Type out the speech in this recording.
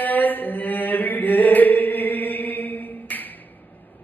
Every day.